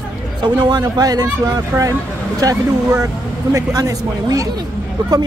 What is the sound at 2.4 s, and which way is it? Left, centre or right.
Speech, right.